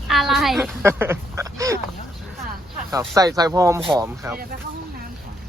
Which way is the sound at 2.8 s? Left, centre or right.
Centre.